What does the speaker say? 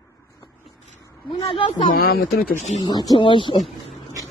Mâna jos. Mamă, tu nu te știi, bate mă.